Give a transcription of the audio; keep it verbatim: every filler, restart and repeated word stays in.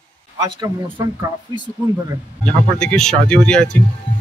आज का मौसम काफी सुकून भरा है। यहाँ पर देखिए शादी हो रही है I think.